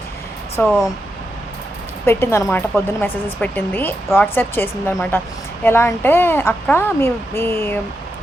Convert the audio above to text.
So పెట్టిందనమాట, పొద్దున్న messages పెట్టింది, WhatsApp చేసింది అనమాట. ఎలా అంటే, అక్క మీ మీ